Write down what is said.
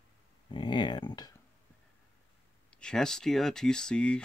And Chestia TC